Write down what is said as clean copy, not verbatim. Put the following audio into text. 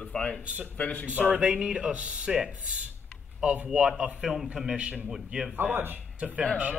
Finishing Sir, they need a sixth of what a film commission would give them to finish it.